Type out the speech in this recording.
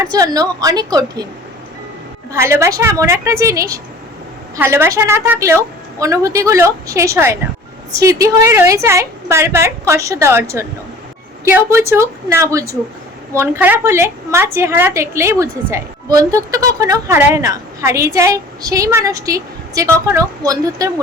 জন্য অনেক কঠিন। ভালোবাসা এমন একটা জিনিস, ভালোবাসা না থাকলেও অনুভূতিগুলো শেষ হয় না, স্মৃতি হয়ে রয়ে যায় বারবার কষ্ট দেওয়ার জন্য। কেউ বুঝুক না বুঝুক, মন খারাপ হলে মা চেহারা দেখলেই বুঝে যায়। বন্ধুত্ব কখনো হারায় না, হারিয়ে যায় সেই মানুষটি যে কখনো বন্ধুত্বের।